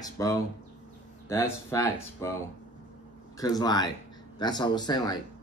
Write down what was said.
Bro. That's facts, bro. Cause like, that's what I was saying, like,